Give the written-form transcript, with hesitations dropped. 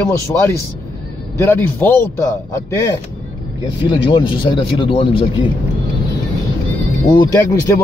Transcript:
Soares terá de volta até... Que é fila de ônibus, eu saí da fila do ônibus aqui. O técnico Estevam